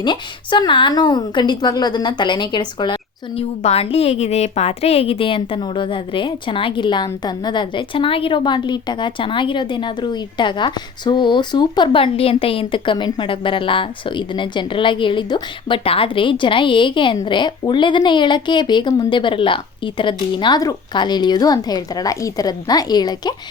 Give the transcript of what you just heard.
So ನಾನು ಖಂಡಿತವಾಗ್ಲೂ ಅದನ್ನು ತಲೆನೇ ಕೆಡಿಸ್ಕೊಳ್ಳಲ್ಲ. ಸೊ ನೀವು ಬಾಣಲಿ ಹೇಗಿದೆ, ಪಾತ್ರೆ ಹೇಗಿದೆ ಅಂತ ನೋಡೋದಾದರೆ, ಚೆನ್ನಾಗಿಲ್ಲ ಅಂತ ಅನ್ನೋದಾದರೆ, ಚೆನ್ನಾಗಿರೋ ಬಾಣಲಿ ಇಟ್ಟಾಗ, ಚೆನ್ನಾಗಿರೋದೇನಾದರೂ ಇಟ್ಟಾಗ, ಸೊ ಸೂಪರ್ ಬಾಣಲಿ ಅಂತ ಎಂತ ಕಮೆಂಟ್ ಮಾಡೋಕ್ಕೆ ಬರಲ್ಲ. ಸೊ ಇದನ್ನು ಜನರಲಾಗಿ ಹೇಳಿದ್ದು. ಬಟ್ ಆದರೆ ಜನ ಹೇಗೆ ಅಂದರೆ, ಒಳ್ಳೆಯದನ್ನು ಹೇಳೋಕ್ಕೆ ಬೇಗ ಮುಂದೆ ಬರಲ್ಲ. ಈ ಥರದ್ದು ಏನಾದರೂ ಕಾಲು ಎಳೆಯೋದು ಅಂತ ಹೇಳ್ತಾರಲ್ಲ, ಈ ಥರದ್ದನ್ನ ಹೇಳೋಕ್ಕೆ.